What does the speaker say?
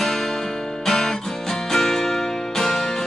(no speech)